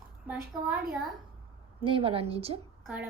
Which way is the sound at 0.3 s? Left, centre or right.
Centre.